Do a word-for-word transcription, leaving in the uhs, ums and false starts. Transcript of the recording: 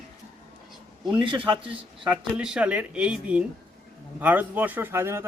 উনিশশো সাতচল্লিশ সালের এই দিন ভারতবর্ষ স্বাধীনতা।